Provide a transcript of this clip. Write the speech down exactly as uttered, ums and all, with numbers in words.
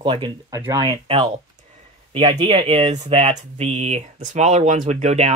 Like an, a giant L. The idea is that the, the smaller ones would go down.